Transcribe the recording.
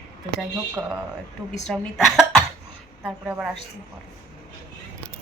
তো যাই হোক, একটু বিশ্রাম নিই, তারপরে আবার আসছি পরে।